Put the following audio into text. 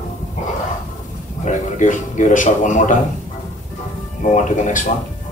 Alright, I'm going to give it a shot one more time. Move on to the next one.